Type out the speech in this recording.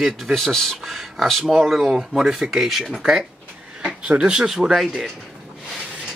Did this is a small little modification, okay? So this is what I did.